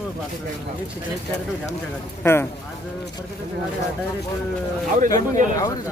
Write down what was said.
140 crate होती आमच्या गाडी. आज प्रत्येकाच्या गाड्या डायरेक्ट.